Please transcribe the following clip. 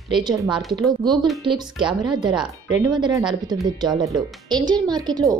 Retail మార్కెట్లో Google clips camera ధర $249. Indian మార్కెట్లో